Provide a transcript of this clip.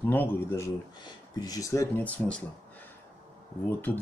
Много, их даже перечислять нет смысла. Вот тут.